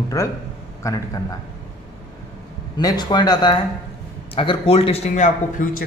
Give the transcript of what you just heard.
Neutral connect करना है। Next point आता है, अगर कोल्ड टेस्टिंग में आपको फ्यूज चेक।